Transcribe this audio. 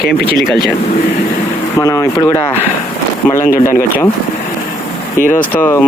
KMP chilli culture. మనం ఇప్పుడు కూడా మళ్ళీ చూడడానికి వచ్చాం. ఈ రోజుతో.